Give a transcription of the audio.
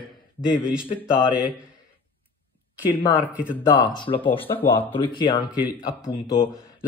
Deve rispettare che il market dà sulla posta 4 e che anche appunto.